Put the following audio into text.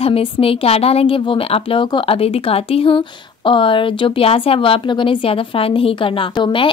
हम इसमें क्या डालेंगे वो मैं आप लोगों को अभी दिखाती हूँ। और जो प्याज है वो आप लोगों ने ज़्यादा फ्राई नहीं करना। तो मैं